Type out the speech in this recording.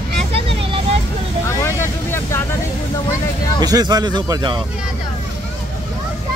ऐसा तो नहीं लगा खुल गई। अब ज्यादा नहीं कूदना, वही लेके आओ। विश्व इस वाले से ऊपर जाओ।